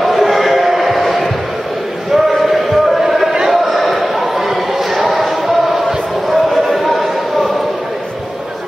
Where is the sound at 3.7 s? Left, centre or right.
Centre.